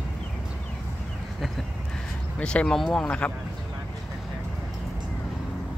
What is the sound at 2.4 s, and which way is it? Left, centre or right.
Speech, centre.